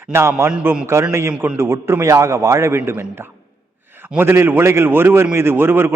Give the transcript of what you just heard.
நாம் அன்பும் கருணையும் கொண்டு ஒற்றுமையாக வாழ வேண்டும் என்றால் முதலில் உலகில் ஒருவர் மீது ஒருவர்.